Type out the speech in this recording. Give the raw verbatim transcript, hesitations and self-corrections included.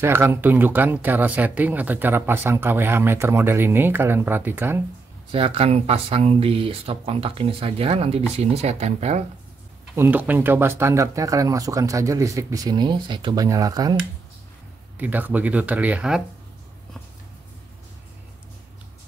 Saya akan tunjukkan cara setting atau cara pasang K W H meter model ini. Kalian perhatikan. Saya akan pasang di stop kontak ini saja. Nanti di sini saya tempel. Untuk mencoba standarnya kalian masukkan saja listrik di sini. Saya coba nyalakan. Tidak begitu terlihat.